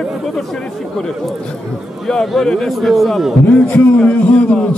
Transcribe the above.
Dodoše nisi ko rekao. Ja gore ne smijem sam. Rekao je Hadžić.